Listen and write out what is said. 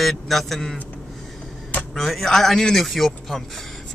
Nothing really. I need a new fuel pump.